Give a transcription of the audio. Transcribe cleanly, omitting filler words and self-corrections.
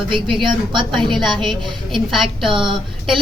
वेगवेगळ्या रूपात पाहिलेलं आहे. In fact.